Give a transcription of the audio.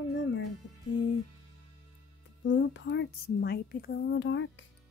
Remember, but the blue parts might be glow in the dark.